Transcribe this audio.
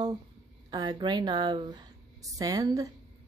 A grain of sand.